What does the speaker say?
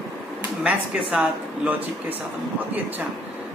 Maths के साथ, logic के साथ हम बहुत ही अच्छा।